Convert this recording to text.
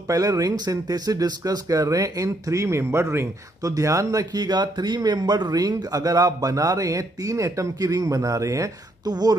पहले ring synthesis discuss कर रहे हैं इन 3 मेंबर्ड रिंग। तो ध्यान रखिएगा, 3 मेंबर्ड रिंग अगर आप बना रहे हैं, 3 एटम की रिंग बना रहे हैं, तो वो